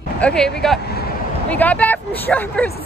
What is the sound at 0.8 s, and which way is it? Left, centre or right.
Speech, left.